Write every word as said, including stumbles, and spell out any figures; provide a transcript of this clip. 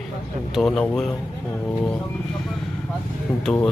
दो नब्बे वो दो।